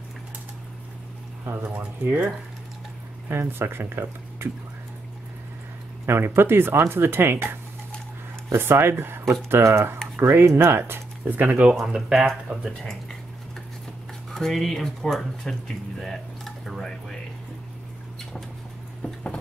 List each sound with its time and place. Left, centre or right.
1.6 s speech: right
3.3 s speech: right
6.0 s speech: right
8.5 s speech: right
11.8 s speech: centre
14.3 s speech: centre
16.1 s a sound: centre